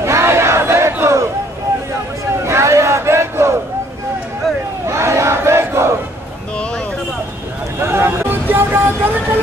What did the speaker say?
ಉದ್ಯೋಗ.